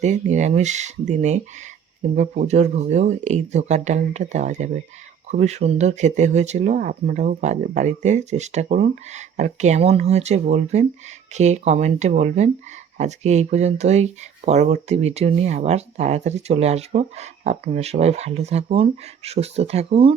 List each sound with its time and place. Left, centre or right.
0.0 s speech: right